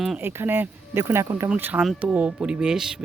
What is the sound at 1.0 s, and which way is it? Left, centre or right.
Speech, right.